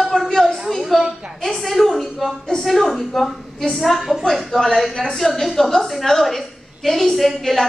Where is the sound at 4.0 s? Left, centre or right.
Centre.